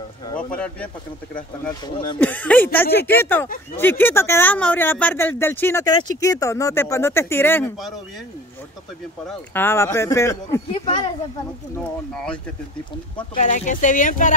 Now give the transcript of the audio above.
Me voy a parar bien para que no te creas tan alto vos. Y está chiquito, chiquito queda, Mauri, a la par del chino que es chiquito, no te estires. No me paro bien, ahorita estoy bien parado. Ah, va, pero. Aquí párese para que. No, es que este tipo. ¿Cuánto Para que esté bien parado.